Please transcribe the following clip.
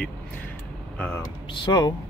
So